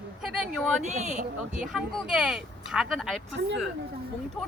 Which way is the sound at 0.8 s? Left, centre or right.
Right.